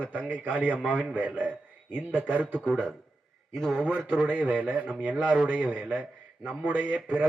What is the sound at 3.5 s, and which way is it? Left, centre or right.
Speech, centre.